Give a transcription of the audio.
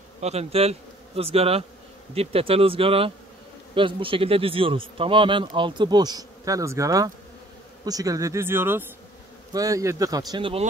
Bakın tel ızgara, dipte tel ızgara ve bu şekilde diziyoruz. Tamamen altı boş tel ızgara. Bu şekilde diziyoruz ve 7 kat. Şimdi bunlar